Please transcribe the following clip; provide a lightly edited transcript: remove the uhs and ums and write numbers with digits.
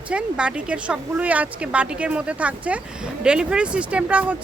বাটিকের সবগুলোই আজকে বাটিকের মধ্যে থাকছে। ডেলিভারি সিস্টেমটা হচ্ছে।